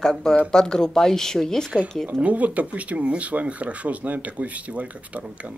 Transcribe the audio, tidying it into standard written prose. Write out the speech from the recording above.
Как бы подгруппа, а еще есть какие-то? Ну вот, допустим, мы с вами хорошо знаем такой фестиваль, как Второй канал.